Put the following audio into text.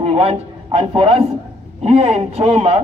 We want. And for us here in Choma,